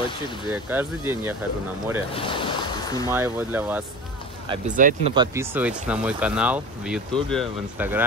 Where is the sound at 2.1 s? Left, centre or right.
Centre.